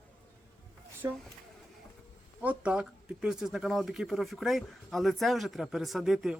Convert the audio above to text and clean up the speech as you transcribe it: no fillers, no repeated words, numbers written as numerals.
Все. От так. Підписуйтесь на канал Beekeeper of Ukraine, але це вже треба пересадити.